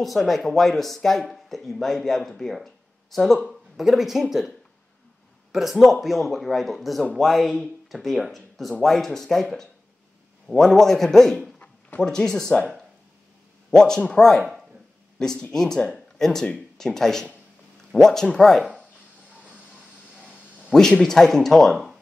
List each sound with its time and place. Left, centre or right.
0.0 s speech: centre
5.5 s speech: centre
13.7 s speech: centre
20.7 s speech: centre